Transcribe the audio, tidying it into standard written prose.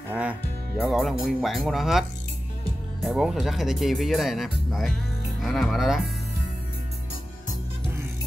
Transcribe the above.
Vỏ gỗ là nguyên bản của nó hết. Để 4 sợi sắt Hitachi phía dưới đây nè. Đấy, nó nằm ở đó đó.